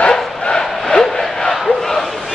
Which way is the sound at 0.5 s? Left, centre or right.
Centre.